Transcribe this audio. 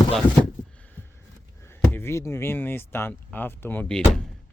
Будь ласка. Відмінний стан автомобіля.